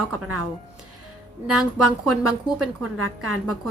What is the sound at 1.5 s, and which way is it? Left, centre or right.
A woman's voice, right.